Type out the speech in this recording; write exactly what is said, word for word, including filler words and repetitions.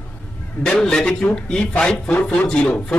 Dell Latitude E five four four zero.